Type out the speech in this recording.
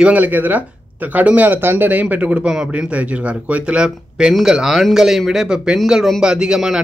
இவங்களுக்கு எதிராக கடுமையான தண்டனையும் பெற்றுக் கொடுப்போம் அப்படின்னு தெரிவிச்சிருக்காரு. குவைத்தில் பெண்கள் ஆண்களையும் விட இப்போ பெண்கள் ரொம்ப அதிகமான.